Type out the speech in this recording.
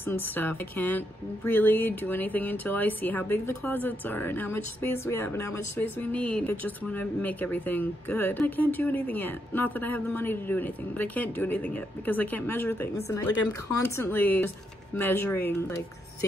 And stuff. I can't really do anything until I see how big the closets are and how much space we have and how much space we need. I just want to make everything good. I can't do anything yet. Not that I have the money to do anything, but I can't do anything yet because I can't measure things. And I'm constantly just measuring like